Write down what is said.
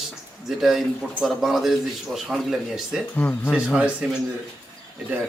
যেটা ইম্পোর্ট করা বাংলাদেশের যে ষাঁড়গুলা নিয়ে আসছে, সেই ষাঁড়ের সিমেন্টের এটা।